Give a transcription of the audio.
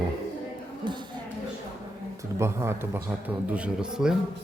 Тут багато-багато дуже рослин.